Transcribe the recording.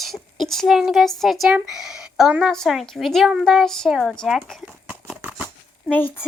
İçlerini göstereceğim. Ondan sonraki videomda şey olacak. Neydi?